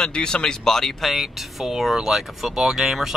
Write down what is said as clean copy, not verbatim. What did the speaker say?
Do somebody's body paint for like a football game or something.